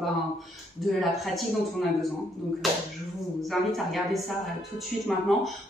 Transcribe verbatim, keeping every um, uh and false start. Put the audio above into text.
Ben, de la pratique dont on a besoin. Donc euh, je vous invite à regarder ça euh, tout de suite maintenant.